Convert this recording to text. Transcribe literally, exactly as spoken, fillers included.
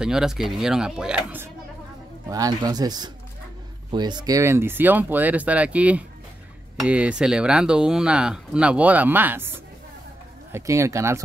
Señoras que vinieron a apoyarnos. Ah, entonces, pues qué bendición poder estar aquí eh, celebrando una, una boda más aquí en el canal.